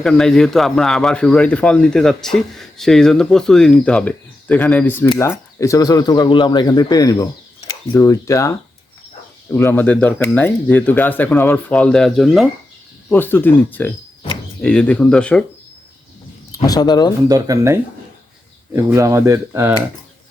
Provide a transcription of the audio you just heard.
নাই, যেহেতু আমরা আবার ফেব্রুয়ারিতে ফল নিতে যাচ্ছি, সেই জন্য প্রস্তুতি নিতে হবে। তো এখানে বিসমিল্লাহ, এই ছোটো ছোটো থোকাগুলো আমরা এখান থেকে পেরে নিব। দুইটা, এগুলো আমাদের দরকার নাই, যেহেতু গাছ এখন আবার ফল দেওয়ার জন্য প্রস্তুতি নিচ্ছে। এই যে দেখুন দর্শক, অসাধারণ, দরকার নাই এগুলো আমাদের।